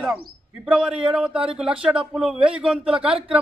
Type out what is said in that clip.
ఫిబ్రవరి 7వ తారీఖు 1,00,000 డప్పులు 1000 గొంతుల కార్యక్రమం.